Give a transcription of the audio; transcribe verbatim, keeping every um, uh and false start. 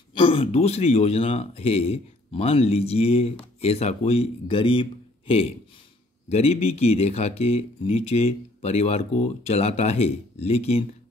दूसरी योजना है, मान लीजिए ऐसा कोई गरीब है, गरीबी की रेखा के नीचे परिवार को चलाता है, लेकिन।